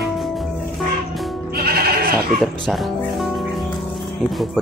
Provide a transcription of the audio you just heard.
Sapi terbesar. Ini bobot.